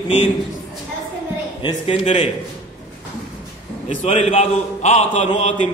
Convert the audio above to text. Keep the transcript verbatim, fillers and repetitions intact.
مين؟ اسكندرية. اسكندرية. السؤال اللي بعده، أعطى نقط.